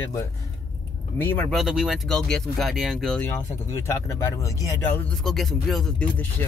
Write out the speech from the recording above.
But me and my brother, we went to go get some goddamn grills, you know what I'm saying? Because we were talking about it. We were like, yeah, dog, let's go get some grills. Let's do this shit.